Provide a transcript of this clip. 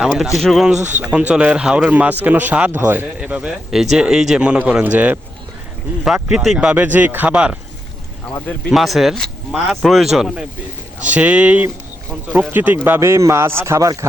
আমাদের কিশোরগঞ্জ অঞ্চলের হাওরের মাছ কেন স্বাদ হয়? এই যে মনে করেন যে প্রাকৃতিকভাবে যে খাবার মাছের প্রয়োজন, সেই প্রাকৃতিকভাবে মাছ খাবার খায়।